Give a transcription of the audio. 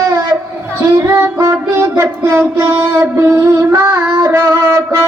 शिरक बिदत के बीमारों को।